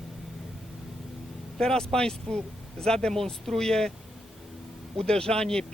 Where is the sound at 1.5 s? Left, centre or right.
Centre.